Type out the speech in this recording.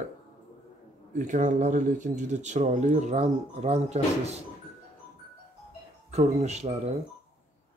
Ekranlari lekin juda chiroyli, ramkasiz ko'rinishlari.